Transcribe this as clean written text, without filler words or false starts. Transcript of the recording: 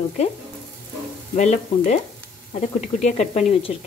அளவுக்கு வெள்ளைப்பூண்டு அதை குட்டி குட்டியாக கட் பண்ணி வச்சுருக்கேன்.